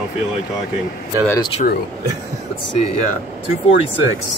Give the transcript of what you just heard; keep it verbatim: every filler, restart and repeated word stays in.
Don't feel like talking. Yeah, that is true. Let's see, yeah. two forty-six.